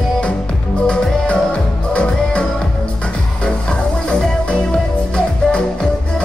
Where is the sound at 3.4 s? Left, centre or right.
Centre.